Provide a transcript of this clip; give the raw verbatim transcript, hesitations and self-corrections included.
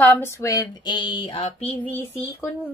Comes with a uh, P V C. Kung